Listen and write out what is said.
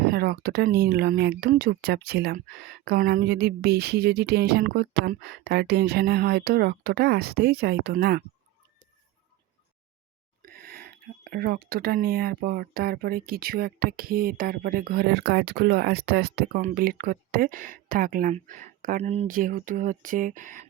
রক্তটা নিয়ে নিল। আমি একদম চুপচাপ ছিলাম, কারণ আমি যদি বেশি টেনশান করতাম তাহলে টেনশানে হয়তো রক্তটা আসতেই চাইতো না। রক্তটা নেওয়ার পর তারপরে কিছু একটা খেয়ে তারপরে ঘরের কাজগুলো আস্তে আস্তে কমপ্লিট করতে থাকলাম, কারণ যেহেতু হচ্ছে।